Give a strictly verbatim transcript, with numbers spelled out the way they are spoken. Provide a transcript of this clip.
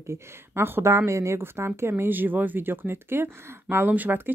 Ман худам яъне гуфтам, ки ҳамин живой видео кунед, ки маълум шавад, ки.